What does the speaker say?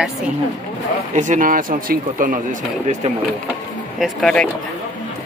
Así. Ese nada más son 5 tonos de este modelo. Es correcto.